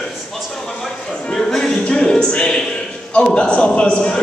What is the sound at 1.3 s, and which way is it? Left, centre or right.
Music, centre.